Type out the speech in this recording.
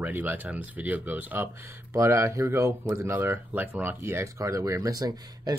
Ready by the time this video goes up. But here we go with another Lycanroc EX card that we are missing. And